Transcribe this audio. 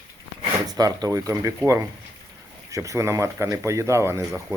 Предстартовий комбікорм, щоб свиноматка не поїдала, не заходила.